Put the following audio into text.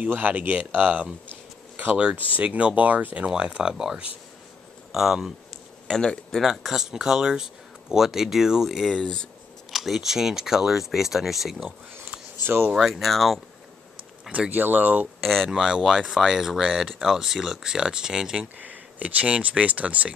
You how to get colored signal bars and Wi-Fi bars. And they're not custom colors, but what they do is they change colors based on your signal. So right now they're yellow and my Wi-Fi is red. Oh, see, look, see how it's changing? They change based on signal.